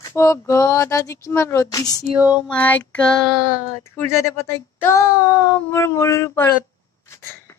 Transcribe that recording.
অ' god, আজি কিমান ৰ'দ দিছি। অ' মাই গড, সূৰ্য দেৱতা একদম মোৰ মূৰৰ ওপৰত।